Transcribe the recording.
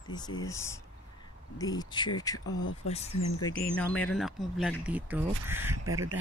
This is the Church of Weston and Gardena. Meron akong vlog dito, pero